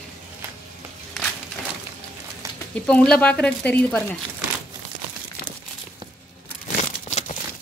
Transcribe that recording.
இப்போ உள்ளே பார்க்குறதுக்கு தெரியுது பாருங்கள்.